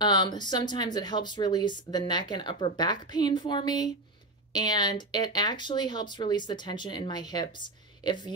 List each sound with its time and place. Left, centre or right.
0.0 s speech: centre